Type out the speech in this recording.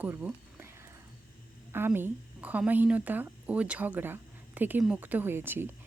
করব। আমি ক্ষমাহীনতা ও ঝগড়া থেকে মুক্ত হয়েছি।